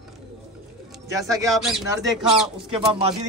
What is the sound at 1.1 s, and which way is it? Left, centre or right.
Speech, centre.